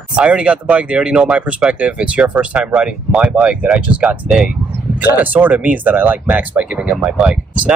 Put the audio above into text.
I already got the bike. They already know my perspective. It's your first time riding my bike that I just got today. Kind of sort of means that I like Max by giving him my bike. So now